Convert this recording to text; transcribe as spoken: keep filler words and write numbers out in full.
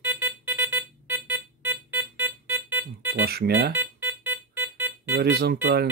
Плашмя горизонтально.